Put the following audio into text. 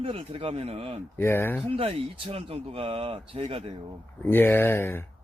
선별을 들어가면은 예. 통당이 2,000원 정도가 제외가 돼요. 예.